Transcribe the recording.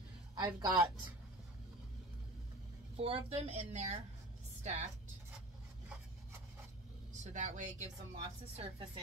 I've got 4 of them in there stacked, so that way it gives them lots of surface.